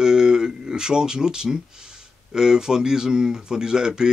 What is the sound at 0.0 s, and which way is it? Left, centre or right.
Speech, centre.